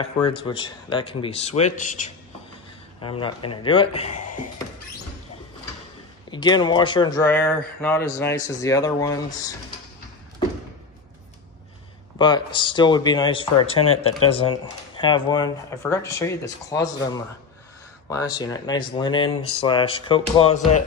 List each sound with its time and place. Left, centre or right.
0.0 s speech: centre
6.3 s speech: centre
12.2 s speech: centre